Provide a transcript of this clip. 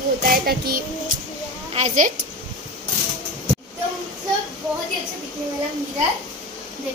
होता है ताकि एज it तो मतलब बहुत ही अच्छा दिखने वाला मिरर।